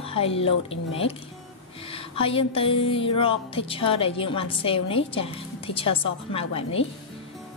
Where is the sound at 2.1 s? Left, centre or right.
Centre.